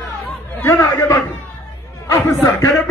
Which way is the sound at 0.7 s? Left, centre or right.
Left.